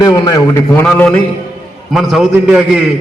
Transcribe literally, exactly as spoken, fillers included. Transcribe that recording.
ఉన్నాయి. ఒకటి పూనాలోని, మన సౌత్ ఇండియాకి.